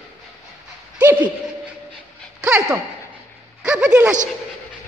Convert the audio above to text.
Tipi! Kaj je to? Kaj pa delaš?